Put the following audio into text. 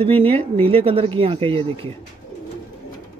भी नहीं है, नीले कलर की आंख है ये देखिए।